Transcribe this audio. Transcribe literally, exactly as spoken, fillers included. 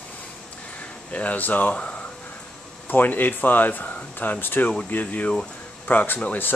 As uh, zero point eight five times two would give you approximately